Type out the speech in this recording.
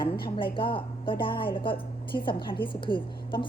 ทำอะไรก็ได้แล้วก็ที่สำคัญที่สุดคือต้อง